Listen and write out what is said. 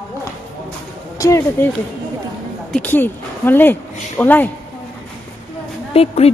Chair tate ase. Dikhi, male, olai. Pack kuri.